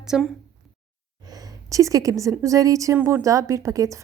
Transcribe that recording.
Cheesecake'imizin üzeri için burada bir paket.